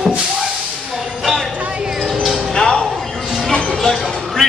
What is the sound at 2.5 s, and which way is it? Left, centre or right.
Music, centre.